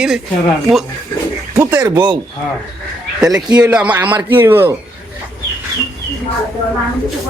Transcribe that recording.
পুতের বউ। তাহলে কি হইলো? আমার কি হইব?